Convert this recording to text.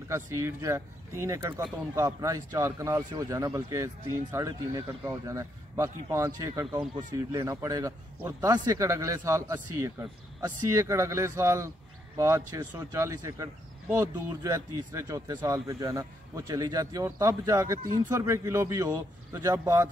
का सीड जो है 3 एकड़ का तो उनका अपना इस 4 कनाल से हो जाना, बल्कि 3-3.5 एकड़ का हो जाना है, बाकी 5-6 एकड़ का उनको सीड लेना पड़ेगा। और 10 एकड़ अगले साल 80 एकड़, 80 एकड़ अगले साल बाद 640 एकड़, बहुत दूर जो है तीसरे चौथे साल पे जो है ना वो चली जाती है। और तब जाके 300 रुपये किलो भी हो तो जब बात।